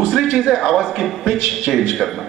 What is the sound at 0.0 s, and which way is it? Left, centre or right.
A man's voice, centre.